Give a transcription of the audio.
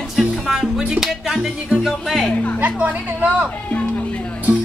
Come on, when you get done, then you can go play. รักตัวนิดนึงลูก